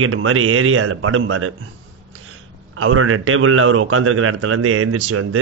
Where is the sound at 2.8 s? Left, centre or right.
Right.